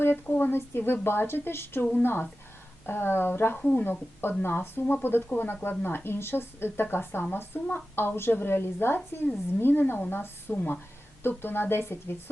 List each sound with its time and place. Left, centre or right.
0.0 s speech: left
3.6 s speech: centre
3.8 s speech: left